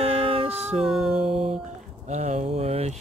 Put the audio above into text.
Soul, I worship.